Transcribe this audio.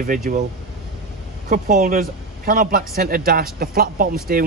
Individual cup holders, piano black center dash, the flat bottom steering.